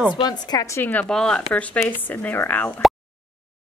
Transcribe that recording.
Once catching a ball at first base and they were out.